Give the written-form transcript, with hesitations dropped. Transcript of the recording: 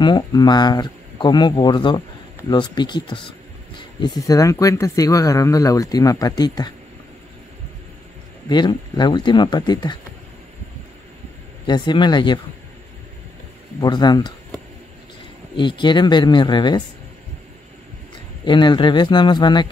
Cómo bordo los piquitos. Y si se dan cuenta, sigo agarrando la última patita. ¿Vieron? La última patita. Y así me la llevo bordando. ¿Y quieren ver mi revés? En el revés nada más van a